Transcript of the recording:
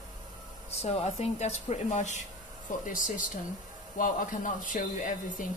So I think that's pretty much for this system. While I cannot show you everything.